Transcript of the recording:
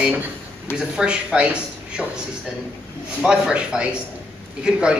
He was a fresh-faced shop assistant. And by fresh-faced, he couldn't grow any.